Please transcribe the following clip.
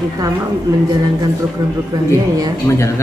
Utama menjalankan program-programnya ya. Menjalankan.